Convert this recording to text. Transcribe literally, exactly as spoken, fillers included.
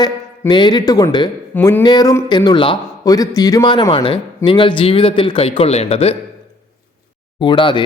നേരിട്ടുകൊണ്ട് മുന്നേറും എന്നുള്ള ഒരു തീരുമാനമാണ് നിങ്ങൾ ജീവിതത്തിൽ കൈക്കൊള്ളേണ്ടത്. കൂടാതെ.